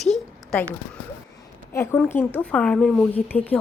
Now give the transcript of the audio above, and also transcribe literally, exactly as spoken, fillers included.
তাই এখন কিন্তু ফার্মের মুরগি থেকে।